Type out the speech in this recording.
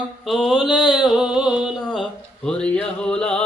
ఓలే ఓలా ఒరియా హోలా.